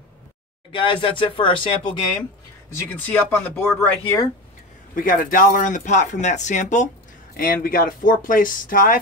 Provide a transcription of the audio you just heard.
Guys, that's it for our sample game. As you can see up on the board right here, we got $1 in the pot from that sample, and we got a 4-place tie.